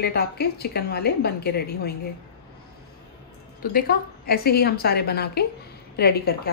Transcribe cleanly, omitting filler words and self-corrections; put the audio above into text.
आपके चिकन वाले बन के रेडी होंगे। तो देखा, ऐसे ही हम सारे बना के रेडी करके।